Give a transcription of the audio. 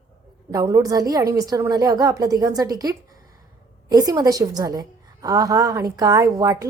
Download झाली आणि mister म्हणाले, "अगं, आपल्या तिघांचं तिकीट एसीमध्ये शिफ्ट झालं आहे." आहा, आणि काय वाटलं.